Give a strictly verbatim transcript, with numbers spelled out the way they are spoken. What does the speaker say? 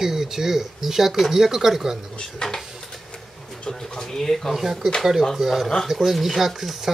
きゅうじゅう、にひゃく、にひゃく火力あるんだ、これ。ちょっと神絵感。にひゃく火力ある。で、これにひゃくさん。